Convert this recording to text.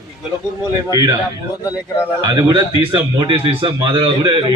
ఈడ అది కూడా తీస్తాం, నోటీస్ ఇస్తాం. మాధవరావు కూడా.